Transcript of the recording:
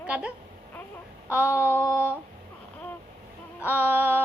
কাঁদো। অ। অ।